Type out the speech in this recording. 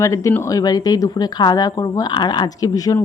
শনিবারের দিন ওই বাড়িতেই দুপুরে খাওয়া দাওয়া করবো। আর আজকে ভীষণ।